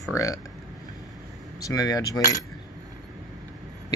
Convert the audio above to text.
For it. So maybe I'll just wait.